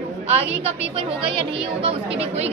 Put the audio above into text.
आगे का पेपर होगा या नहीं होगा उसकी भी कोई।